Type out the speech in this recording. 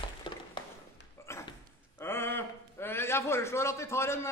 Jeg foreslår at vi tar en.